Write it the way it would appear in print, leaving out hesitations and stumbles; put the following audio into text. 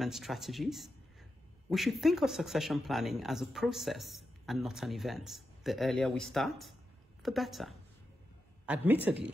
Strategies. We should think of succession planning as a process and not an event. The earlier we start, the better. Admittedly,